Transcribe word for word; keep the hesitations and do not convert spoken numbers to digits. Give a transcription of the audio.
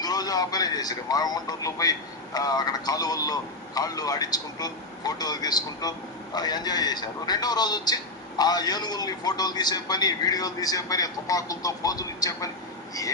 రోజు ఆ పనే చేశారు. మామండూరులో పోయి అక్కడ కాలువల్లో కాళ్ళు ఆడించుకుంటూ ఫోటోలు తీసుకుంటూ ఎంజాయ్ చేశారు. రెండో రోజు వచ్చి ఆ ఏనుగుల్ని ఫోటోలు తీసే పని, వీడియోలు తీసే పని, తుపాకులతో పోజులు ఇచ్చే పని.